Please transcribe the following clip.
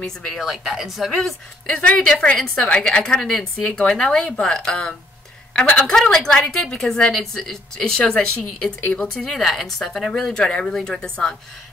Music video like that and stuff. It was very different and stuff. I kind of didn't see it going that way, but I'm kind of like glad it did, because then it shows that she is able to do that and stuff. And I really enjoyed it. I really enjoyed the song.